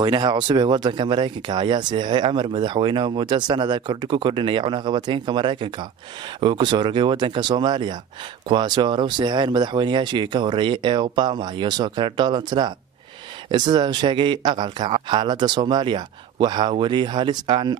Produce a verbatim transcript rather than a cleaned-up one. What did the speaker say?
Madaxweynaha cusub ee wadanka Mareykanka ayaa saxiixay amar madaxweyne oo muddo sanada ku kordhinaya cunaqabateynka Mareykanka uu kusoo rogay wadanka Soomaaliya, kuwaasi oo hore u saxiixeen madaxweynayaashii ka horreeyay ee Obama iyo sidoo kale Donald Trump. Sida sheegay aqalka, xaaladda Soomaaliya waxaa weli halis aan.